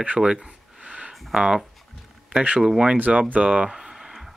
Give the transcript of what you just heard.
Actually winds up the